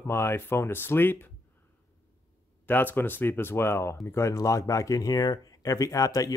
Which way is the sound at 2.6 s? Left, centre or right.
Left.